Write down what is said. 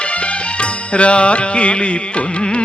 രാക്കിളി.